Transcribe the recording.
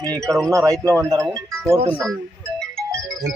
ఇక్కడ ఉన్న రైతులం అందరము కోరుతున్నాం.